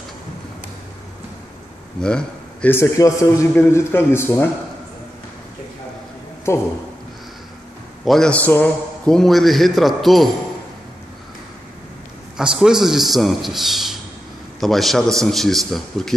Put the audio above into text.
Né? Esse aqui é o acervo de Benedito Calixto, né? Por favor. Olha só como ele retratou as coisas de Santos, da Baixada Santista, porque